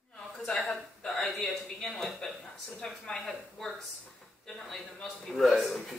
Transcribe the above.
No, cuz I had the idea to begin with, but sometimes my head works differently than most people's. Right, like.